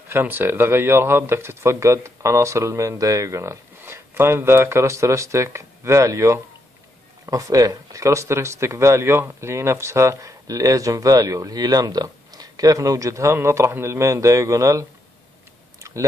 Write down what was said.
5. إذا غيرها بدك تتفقد عناصر ال main diagonal. Find the characteristic value of A. ال characteristic value اللي هي نفسها ال eigen value اللي هي لامدا. كيف نوجدها؟ نطرح من ال main diagonal.